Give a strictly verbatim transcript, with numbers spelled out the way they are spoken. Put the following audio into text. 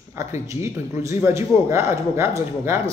acreditam, inclusive advogados, advogados, advogadas,